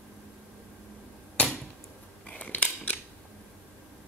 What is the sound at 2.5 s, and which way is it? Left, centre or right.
Mechanisms, left.